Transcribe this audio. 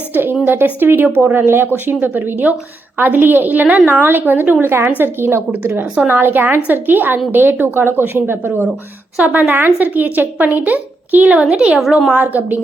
இந்த test video போடுறேன் இல்லையா, question paper video, அதுலேயே இல்லைனா நாளைக்கு வந்துட்டு உங்களுக்கு ஆன்சர் கீ நான் கொடுத்துருவேன். ஸோ நாளைக்கு answer key and day 2க்கான question paper வரும். ஸோ அப்போ அந்த ஆன்சர் கீயை செக் பண்ணிவிட்டு கீழே வந்துட்டு எவ்வளோ மார்க் அப்படிங்கிற.